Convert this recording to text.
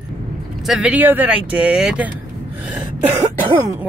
It's a video that I did.